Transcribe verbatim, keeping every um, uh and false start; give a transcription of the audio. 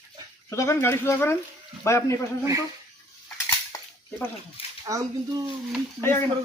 সোজা করেন, গাড়ি সোজা করেন। ভাই, আপনি এপাশে আসেন তো, এপাশে আসেন। এখন কিন্তু এই আগে না।